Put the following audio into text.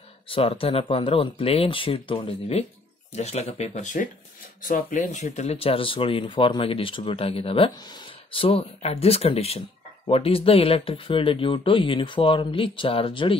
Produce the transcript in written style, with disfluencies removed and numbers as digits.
So ಅರ್ಥ ಏನಪ್ಪಾ ಅಂದ್ರೆ, ಒಂದು ಪ್ಲೇನ್ ಶೀಟ್ ತೊಗೊಂಡಿದ್ದೀವಿ, just like a paper sheet. So ಆ ಪ್ಲೇನ್ ಶೀಟ್ ಅಲ್ಲಿ ಚಾರ್ಜಸ್ಗಳು ಯೂನಿಫಾರ್ಮ್ ಆಗಿ ಡಿಸ್ಟ್ರಿಬ್ಯೂಟ್ ಆಗಿದ್ದಾವೆ. So at this condition, what is the electric field due to uniformly charged?